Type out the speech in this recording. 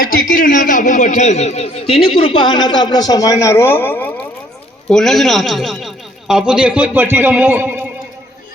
टिकी रहना तो आपू बठज तेनी कृपा हना तो आपला समायनारो कोणच ना. आपू देखो बठी का मो.